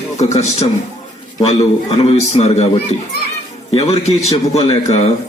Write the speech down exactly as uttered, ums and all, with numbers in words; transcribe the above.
ఒక కష్టం వాళ్ళు అనుభవిస్తున్నారు కాబట్టి ఎవరికి చెప్పుకోలేక.